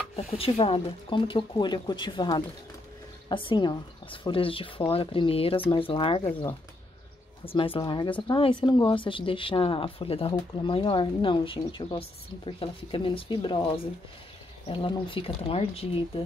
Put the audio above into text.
Da cultivada. Como que eu colho a cultivada? Assim, ó, as folhas de fora primeiro, as mais largas, ó. As mais largas. Eu falo, ah, você não gosta de deixar a folha da rúcula maior? Não, gente, eu gosto assim porque ela fica menos fibrosa. Ela não fica tão ardida.